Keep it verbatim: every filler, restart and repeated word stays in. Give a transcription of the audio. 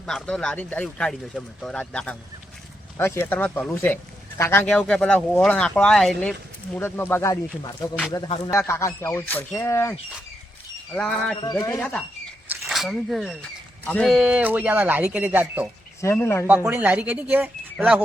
માર તો લારી ને તારી ઉઠાડી દો છે મને તો રાત દાડામાં. હવે ખેતરમાં જ ભલું છે. કાકા કેવું કે પેલા હોળ આંકડો આયા એટલે મુહૂર્તમાં બગાડ્યું છે. મારે તો કે મુહૂર્ત સારું ના, કાકા કેવું જ પડશે. અલા ઠીક છે જતા. તમે જે અમે એવું જતા લારી કરી જાત તો શેની લારી? પકોડી લારી કરી કે પેલા.